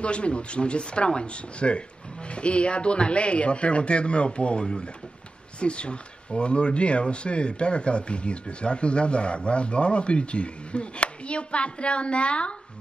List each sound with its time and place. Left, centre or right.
0.0 s speech: left